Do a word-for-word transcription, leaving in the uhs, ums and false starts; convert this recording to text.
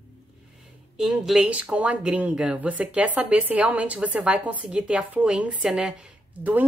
Inglês com a gringa. Você quer saber se realmente você vai conseguir ter a fluência, né, do